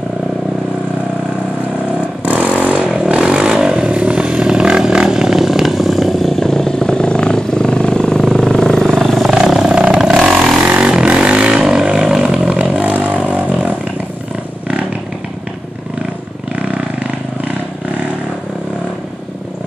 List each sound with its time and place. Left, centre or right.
2.2 s vehicle: right
3.0 s vehicle: right; by 6.4 s centre
6.4 s vehicle: centre
8.8 s vehicle: centre
9.8 s vehicle: centre
10.8 s vehicle: right
12.4 s a sound: right